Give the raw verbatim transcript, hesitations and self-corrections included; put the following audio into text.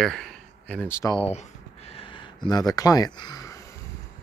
And install another client.